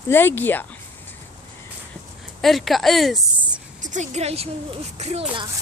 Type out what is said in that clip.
Legia. RKS. Tutaj graliśmy w króla.